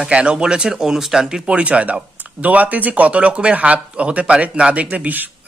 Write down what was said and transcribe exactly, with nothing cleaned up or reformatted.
কেন বলেছেন? অনুষ্ঠানটির পরিচয় দাও। দোয়াতে যে কত রকমের হাত হতে পারে না দেখলে।